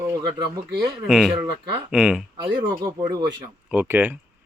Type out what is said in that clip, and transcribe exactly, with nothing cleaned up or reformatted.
ఒక డ్రమ్ముకి రెండు చీరల లెక్క. ఉమ్, అది రోకో పొడి పోసినాం. ఓకే.